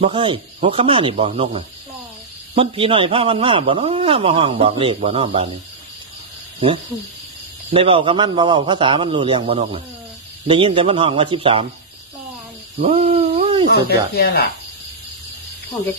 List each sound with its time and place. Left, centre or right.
0.0 s a man's voice: centre
7.7 s a man's voice: right
12.7 s owl: right
13.7 s speech: left